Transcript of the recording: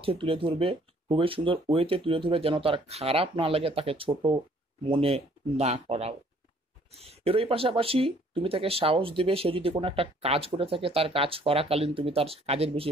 তুলে ধরবে, খুবই সুন্দর ওয়েতে তুলে ধরবে, যেন তার খারাপ না লাগে, তাকে ছোট মনে না করাও। এরই পাশাপাশি তুমি তাকে সাহস দেবে। সে যদি কোনো একটা কাজ করে থাকে, তার কাজ করাকালীন তুমি তার কাজের বেশি।